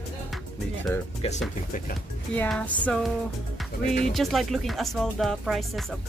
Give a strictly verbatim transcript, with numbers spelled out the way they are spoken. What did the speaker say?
Need to get something thicker. Yeah, so we just like looking as well the prices of.